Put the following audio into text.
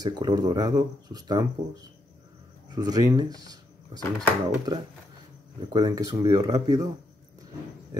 Ese color dorado, sus tampos, sus rines. Pasemos a la otra. Recuerden que es un video rápido.